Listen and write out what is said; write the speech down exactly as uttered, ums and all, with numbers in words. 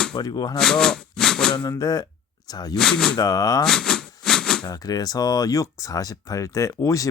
버리고 하나 더 육 버렸는데 자, 육입니다. 자, 그래서 육, 사십팔 대 오십.